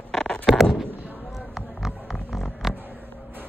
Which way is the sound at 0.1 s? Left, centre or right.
Centre.